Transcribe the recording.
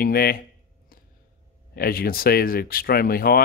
There, as you can see, is extremely high.